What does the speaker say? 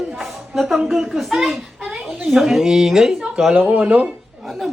Natanggal kasi. Ano yun? Ang ingay. Kala ko ano? Ano?